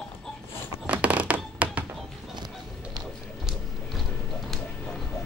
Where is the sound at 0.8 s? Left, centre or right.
Right.